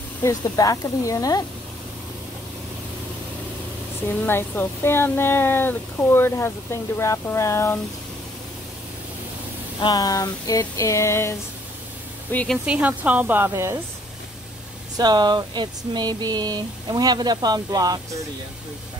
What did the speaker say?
Here's the back of the unit. See a nice little fan there. The cord has a thing to wrap around. It is, well, you can see how tall Bob is. So it's maybe, and we have it up on blocks. 30 inches.